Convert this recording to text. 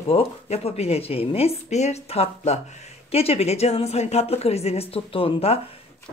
Çabuk yapabileceğimiz bir tatlı. Gece bile canınız hani tatlı kriziniz tuttuğunda.